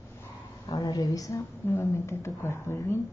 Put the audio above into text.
Ahora revisa nuevamente tu cuerpo, Irving.